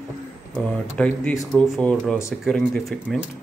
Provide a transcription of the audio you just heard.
Tight the screw for securing the fitment.